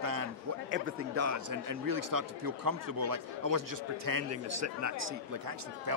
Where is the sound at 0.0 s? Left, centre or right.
Right.